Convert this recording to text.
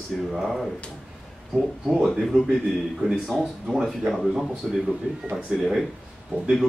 CEA, pour développer des connaissances dont la filière a besoin pour se développer, pour accélérer, pour débloquer.